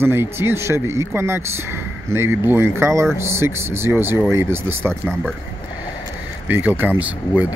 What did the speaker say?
2018 Chevy Equinox, navy blue in color, 6008 is the stock number. Vehicle comes with